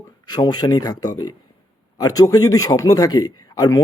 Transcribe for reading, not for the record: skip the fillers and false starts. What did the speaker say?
সমস্যা নিয়েই থাকতে হবে। আর চোখে যদি স্বপ্ন থাকে আর